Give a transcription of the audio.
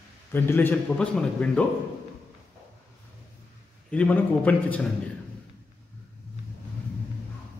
Ventilation purpose మనకు window. ఇది మనకు ఓపెన్ కిచెన్ అండి.